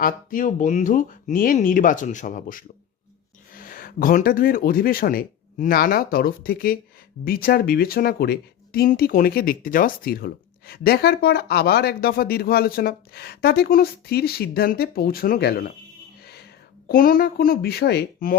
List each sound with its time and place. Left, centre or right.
0.0 s speech: left
16.2 s whispering: left
16.9 s speech: left